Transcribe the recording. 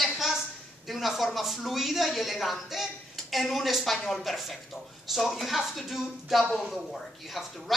De una forma fluida y elegante en un español perfecto. So you have to do double the work. You have to write.